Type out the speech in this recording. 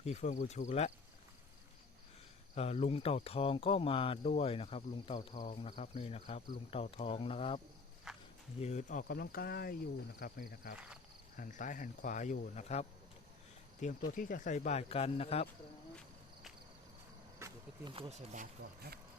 พี่เฟื่องบุญชูและ ลุงเต่าทองก็มาด้วยนะครับ ลุงเต่าทองนะครับนี่นะครับ ลุงเต่าทองนะครับ ยืนออกกำลังกายอยู่นะครับนี่นะครับ หันซ้ายหันขวาอยู่นะครับ เตรียมตัวที่จะใส่บาตรกันนะครับ เดี๋ยวไปเตรียมตัวใส่บาตรก่อนครับ